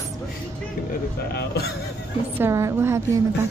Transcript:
Edit that out. It's alright, we'll have you in the back.